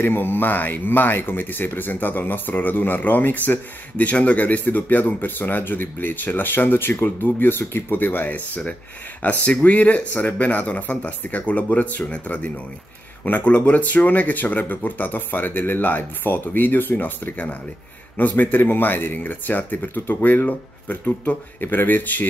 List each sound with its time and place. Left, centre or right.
0.0 s speech: left
9.2 s speech: left